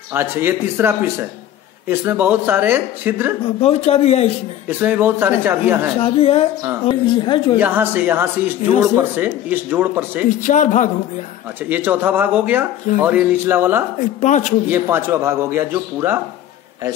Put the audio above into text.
अच्छा, ये तीसरा पीस है, इसमें बहुत सारे छिद्र, बहुत चाबी है इसमें। इसमें भी बहुत सारे चाबियां हैं। चाबी है। हाँ। और ये है जो यहाँ से इस जोड़ पर से, इस जोड़ पर से चार भाग हो गया। अच्छा, ये चौथा भाग हो गया और ये निचला वाला पांच हो गया, ये पांचवा भाग हो गया जो पूरा।